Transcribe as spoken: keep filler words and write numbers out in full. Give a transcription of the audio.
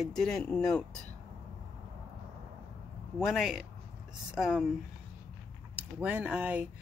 Didn't note when I, um, when I